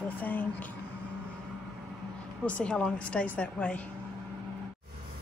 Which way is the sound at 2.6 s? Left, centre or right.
Centre.